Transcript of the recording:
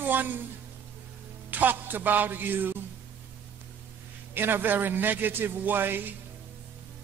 Anyone talked about you in a very negative way?